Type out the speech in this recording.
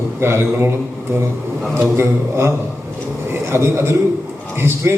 കാലങ്ങളോളം നമുക്ക് അതൊരു ഹിസ്റ്ററി.